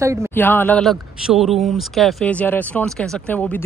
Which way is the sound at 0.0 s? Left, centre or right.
Centre.